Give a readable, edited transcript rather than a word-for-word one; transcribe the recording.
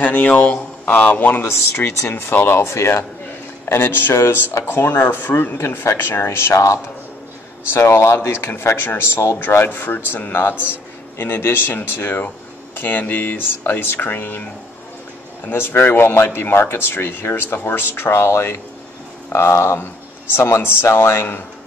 Centennial, one of the streets in Philadelphia, and it shows a corner fruit and confectionery shop. So a lot of these confectioners sold dried fruits and nuts in addition to candies, ice cream, and this very well might be Market Street. Here's the horse trolley. Someone's selling.